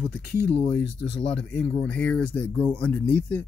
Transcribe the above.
With the keloids, there's a lot of ingrown hairs that grow underneath it.